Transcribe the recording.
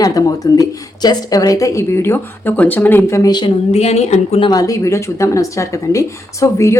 అర్థమవుతుంది. జస్ట్ ఎవరైతే ఈ వీడియోలో కొంచెమైనా ఇన్ఫర్మేషన్ ఉంది అని అనుకున్న వాళ్ళు ఈ వీడియో చూద్దామని వచ్చారు కదండి. So video.